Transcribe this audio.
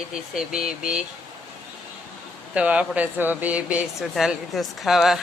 લીધી છે બે બે. તો આપણે જો બે બે સુધાર લીધું છે ખાવા.